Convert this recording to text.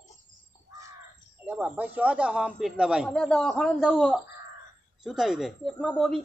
અરે બાપા, શું જાઓ આમ પેટ દબાઈ? અલે દવાખાને જવું. શું થયું તે? પેટમાં બહુ.